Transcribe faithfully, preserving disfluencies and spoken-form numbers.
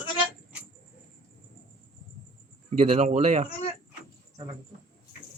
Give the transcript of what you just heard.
Ganda ng kulay ah. Talaga to.